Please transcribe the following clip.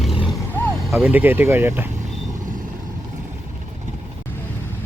അവന്റെ കയറ്റി കഴിയട്ടെ.